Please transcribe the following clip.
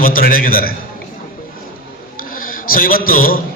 ಇವತ್ತು ರೆಡಿಯಾಗಿದ್ದಾರೆ. ಸೊ ಇವತ್ತು.